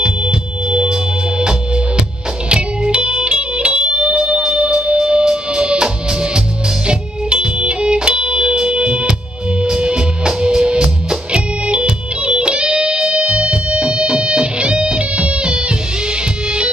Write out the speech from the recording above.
(no speech)